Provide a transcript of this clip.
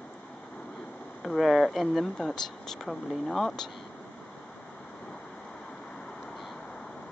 rare in them, but it's probably not.